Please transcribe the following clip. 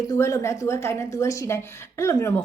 သူပဲလုပ်နိုင်သူပဲကိုင်နိုင်သူပဲရှိနိုင်အဲ့လိုမျိုးမ